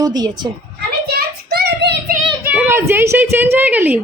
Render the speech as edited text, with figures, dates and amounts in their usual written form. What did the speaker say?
দিয়েছে। আমি চেঞ্জ করে দিয়েছি। এবার যেই সেই চেঞ্জ হয়ে গেলি।